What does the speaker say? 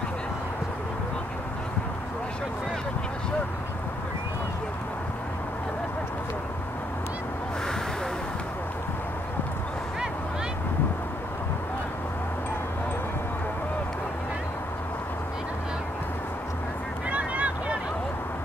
Pressure, pressure, pressure.